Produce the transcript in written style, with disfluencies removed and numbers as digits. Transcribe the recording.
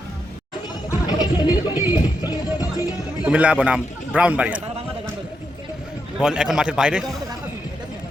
কুমিল্লা বনাম ব্রাহ্মণবাড়িয়া। বল এখন মাঠের বাইরে।